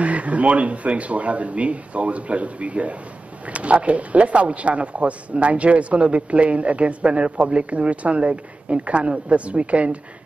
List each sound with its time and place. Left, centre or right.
0.0 s speech: right